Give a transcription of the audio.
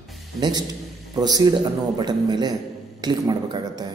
Next proceed ಅನ್ನುವ button ಮೇಲೆ click ಮಾಡಬೇಕಾಗತ್ತೆ.